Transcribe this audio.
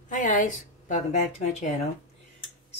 Hi guys, welcome back to my channel.